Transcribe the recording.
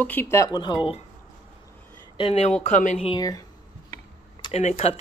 We'll keep that one whole. And then we'll come in here and then cut.